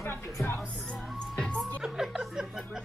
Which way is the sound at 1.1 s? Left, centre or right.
Centre.